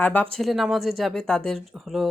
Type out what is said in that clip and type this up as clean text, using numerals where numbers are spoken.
আর বাপ ছেলে নামাজে যাবে, তাদের হলো।